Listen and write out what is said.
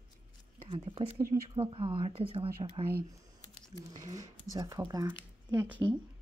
Tá, depois que a gente colocar a órtese, ela já vai desafogar. E aqui?